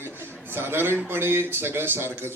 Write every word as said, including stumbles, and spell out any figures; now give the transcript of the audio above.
साधारणपणे सगळं सारखंच.